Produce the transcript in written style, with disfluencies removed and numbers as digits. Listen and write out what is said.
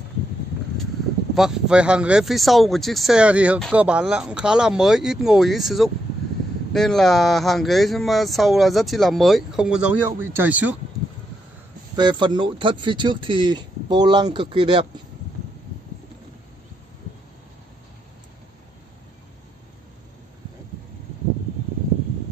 Vâng, về hàng ghế phía sau của chiếc xe thì cơ bản là cũng khá là mới, ít ngồi ít sử dụng. Nên là hàng ghế sau là rất chi là mới, không có dấu hiệu bị trầy xước. Về phần nội thất phía trước thì vô lăng cực kỳ đẹp.